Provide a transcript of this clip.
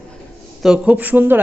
তো খুব সুন্দর।